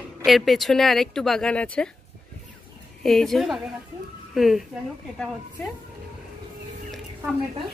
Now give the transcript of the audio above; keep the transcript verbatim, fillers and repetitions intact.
এর পেছনে আরেকটু বাগান আছে, এই যে। বাগান আছে। হুম। যাই হোক, এটা হচ্ছে সামনেটা।